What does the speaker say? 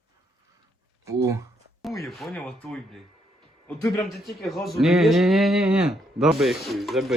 О. Хує, поняв, а той, блядь. От ти прям ти тільки газу даєш. Ні, ні, ні, ні, ні. Забий хуй, забий.